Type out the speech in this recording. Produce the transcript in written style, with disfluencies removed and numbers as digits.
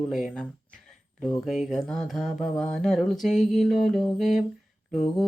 ലോകൈകനാഥ ഭവാനരുൾ ചെയ്കിലോ.